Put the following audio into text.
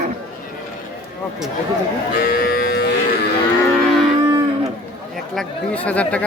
ওকে, দেখি দেখি। 1,20,000 টাকা।